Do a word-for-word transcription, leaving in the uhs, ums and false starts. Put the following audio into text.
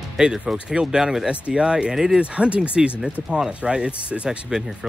Hey there folks, Caleb Downing with S D I, and it is hunting season. It's upon us, right? It's, it's actually been here for